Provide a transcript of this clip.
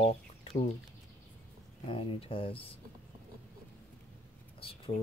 Lock 2, and it has a screw.